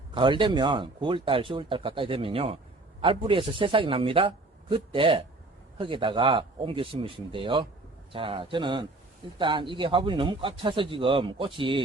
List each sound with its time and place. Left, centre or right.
0.1 s speech: right